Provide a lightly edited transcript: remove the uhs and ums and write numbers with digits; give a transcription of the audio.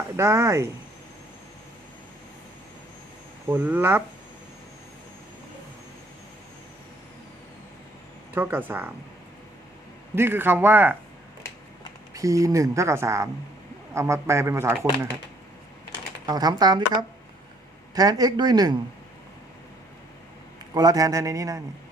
ได้ ผลลัพธ์ เท่ากับ 3 นี่คือคำว่า p 1เท่ากับ 3 เอามาแปลเป็นภาษาคนนะครับ เอาทำตามสิครับ แทน x ด้วย 1ก็ละแทนในนี้นะนี่